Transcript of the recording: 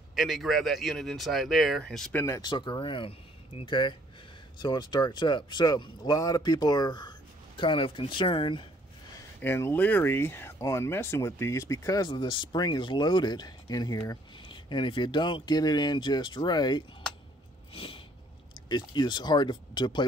And they grab that unit inside there and spin that sucker around. Okay, so it starts up. So a lot of people are kind of concerned and leery on messing with these because of the spring is loaded in here, and if you don't get it in just right, it's hard to play.